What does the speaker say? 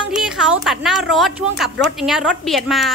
ที่เขาตัดหน้ารถช่วงกลับรถอย่างเงี้ยรถเบียดมา